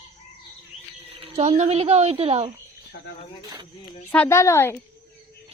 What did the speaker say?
চন্দ্রমল্লিকা ওইটা লাও, সাদা লয়।